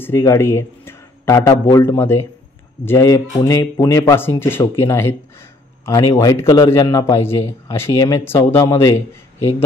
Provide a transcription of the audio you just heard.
तिसरी गाडी आहे टाटा बोल्टमध्ये, जे पुणे पासिंगचे शौकीन आहेत आणि व्हाईट कलर ज्यांना पाहिजे अशी MH 14मध्ये एकदम.